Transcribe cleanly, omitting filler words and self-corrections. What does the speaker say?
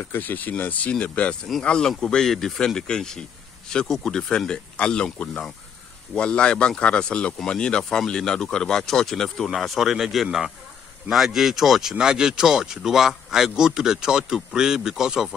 Kashe shi nan shine best. In Allah ku bai ya defend kan shi, sai ku defend Allah ku nan. Wallahi ban kara sallah kuma ni da family na duka ba church na fito na sorry na je na je church, na je church duba. I go to the church to pray because of.